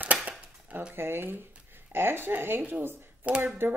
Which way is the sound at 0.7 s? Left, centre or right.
Right.